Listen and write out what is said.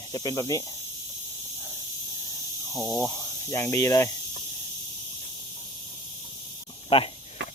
จะเป็นแบบนี้ โห อย่างดีเลย ไป